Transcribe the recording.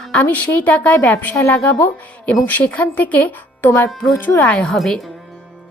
আমি সেই টাকায় ব্যবসায় লাগাবো এবং সেখান থেকে তোমার প্রচুর আয় হবে।